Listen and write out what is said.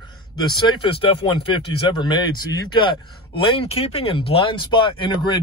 The safest F-150s ever made. So you've got lane keeping and blind spot integrated.